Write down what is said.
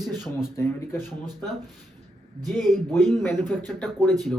সংস্থা, আমেরিকার সংস্থা যে এই বোয়িং ম্যানুফ্যাকচারটা করেছিল।